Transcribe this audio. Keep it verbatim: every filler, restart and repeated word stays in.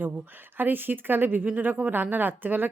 নেবো। আর এই শীতকালে বিভিন্ন রকম রান্না রাত্রেবেলা।